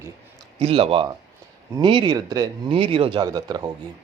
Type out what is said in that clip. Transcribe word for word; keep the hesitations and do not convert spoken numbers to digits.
ಇಲ್ಲವಾ ನೀರಿರಿದ್ರೆ ನೀರಿರೋ ಜಾಗದ ಹತ್ರ ಹೋಗಿ.